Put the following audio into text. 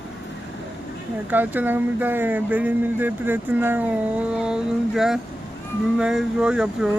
Kalçalarımızda, belimizde platinler olunca bunları zor yapıyoruz.